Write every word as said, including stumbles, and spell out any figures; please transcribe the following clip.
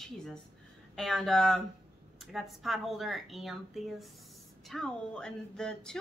Jesus. And uh, I got this pot holder and this towel, and the two.